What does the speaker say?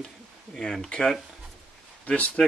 And cut this thick.